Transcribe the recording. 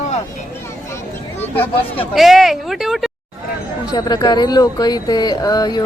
ए, उठ उठ. अशा प्रकारे लोक इथे.